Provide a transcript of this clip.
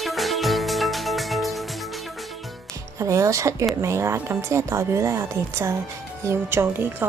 又嚟到7月尾啦，咁即係代表咧，我哋就要做呢個。